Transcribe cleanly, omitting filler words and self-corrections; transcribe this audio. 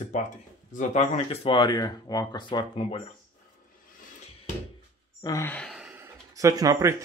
Se pati. Za tako neke stvari je ovakva stvar puno bolja. Sad ću napraviti.